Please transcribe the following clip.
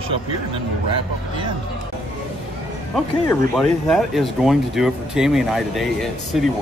Up here, and then we'll wrap up at the end. Okay, everybody, that is going to do it for Tammy and I today at City.